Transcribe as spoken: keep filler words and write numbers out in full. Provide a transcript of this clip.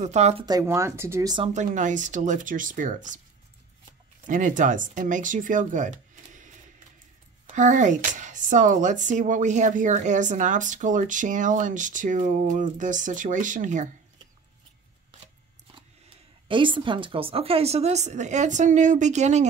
The thought that they want to do something nice to lift your spirits. And it does. It makes you feel good. All right, so let's see what we have here as an obstacle or challenge to this situation here. Ace of Pentacles. Okay, so this, it's a new beginning.